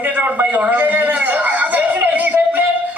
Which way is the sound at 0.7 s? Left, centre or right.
Right.